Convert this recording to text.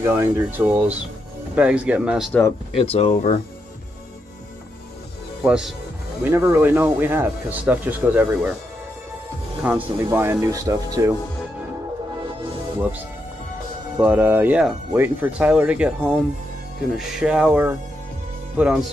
Going through tools, bags get messed up, it's over. Plus, we never really know what we have because stuff just goes everywhere. Constantly buying new stuff too. Whoops. But yeah, waiting for Tyler to get home. Gonna shower, put on some